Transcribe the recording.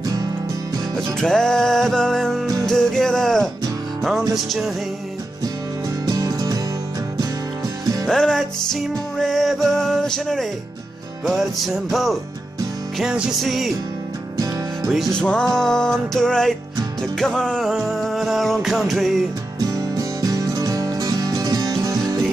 As we're traveling together on this journey, that might seem revolutionary, but it's simple, can't you see? We just want the right to govern our own country.